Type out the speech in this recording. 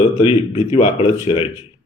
तरी भीती वाकळत शिरायची.